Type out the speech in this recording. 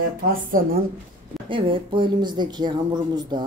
Pastanın, evet, bu elimizdeki hamurumuzda.